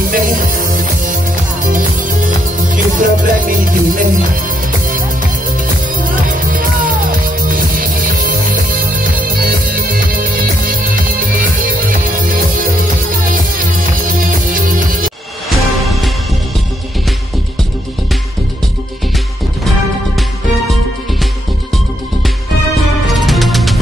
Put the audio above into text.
Me, più problemi di me.